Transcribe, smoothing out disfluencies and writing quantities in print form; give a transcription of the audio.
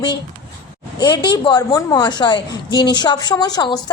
এডি বর্মন মহাশয়, যিনি সবসময় সংস্থা।